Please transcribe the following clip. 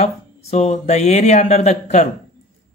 So the area under the curve.